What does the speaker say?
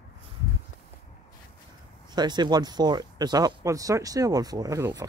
60, 140, is that 160 or 140? I don't fucking.